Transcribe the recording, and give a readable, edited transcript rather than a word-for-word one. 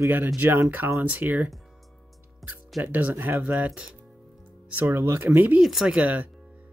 We got a John Collins here that doesn't have that sort of look. Maybe it's like a...